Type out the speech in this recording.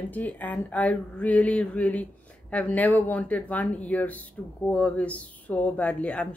And I really, really have never wanted 1 year to go away so badly. I'm